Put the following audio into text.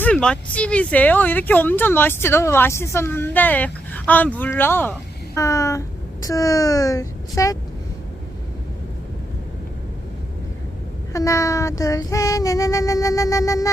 무슨 맛집이세요? 이렇게 엄청 맛있지, 너무 맛있었는데. 아, 몰라. 하나, 둘, 셋. 하나, 둘, 셋, 네네네네네네네네.